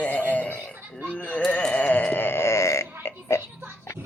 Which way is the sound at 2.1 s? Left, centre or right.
Left.